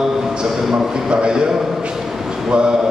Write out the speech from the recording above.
Certainement pris par ailleurs.